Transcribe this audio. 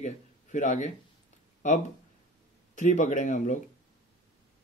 ठीक है, फिर आगे अब 3 पकड़ेंगे हम लोग।